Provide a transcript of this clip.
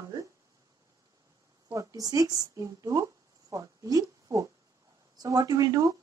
46 into 44. So what you will do?